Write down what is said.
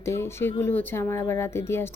সেগুলো হচ্ছে আমার আবার রাতে দিয়ে আসতে।